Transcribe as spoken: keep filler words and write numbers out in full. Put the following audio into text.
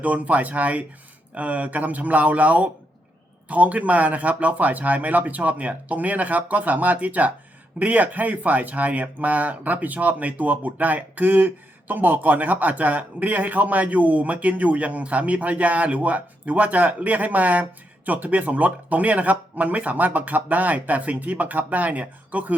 โดนฝ่ายชายเอ่อกระทำชำเราแล้ว ท้องขึ้นมานะครับ แล้วฝ่ายชายไม่รับผิดชอบเนี่ยตรงนี้นะครับก็สามารถที่จะเรียกให้ฝ่ายชายเนี่ยมารับผิดชอบในตัวบุตรได้ คือต้องบอกก่อนนะครับ อาจจะเรียกให้เขามาอยู่มากินอยู่อย่างสามีภรรยาหรือว่า หรือว่าจะเรียกให้มาจดทะเบียนสมรสตรงเนี้ยนะครับ มันไม่สามารถบังคับได้ แต่สิ่งที่บังคับได้เนี่ยก็คือ